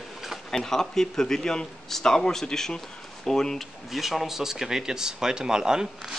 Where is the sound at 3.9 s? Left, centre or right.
Centre.